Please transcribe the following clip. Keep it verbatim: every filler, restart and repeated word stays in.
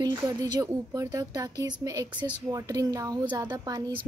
Fill कर दीजिए ऊपर तक, ताकि इसमें एक्सेस वाटरिंग ना हो, ज़्यादा पानी इसमें।